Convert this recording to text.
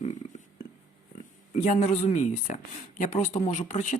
Я не розуміюся. Я просто можу прочитати.